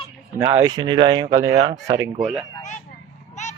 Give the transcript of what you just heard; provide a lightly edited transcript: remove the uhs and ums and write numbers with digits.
Inaayos nila yung kanilang saranggola.